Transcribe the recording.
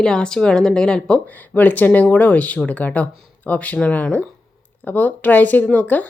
Last വേണമെന്നുണ്ടെങ്കിൽ അല്പം വെളിച്ചെണ്ണയും കൂടെ ഒഴിച്ചു കൊടുക്കുക കേട്ടോ, ഓപ്ഷണലാണ്. അപ്പോൾ ട്രൈ ചെയ്ത് നോക്കുക.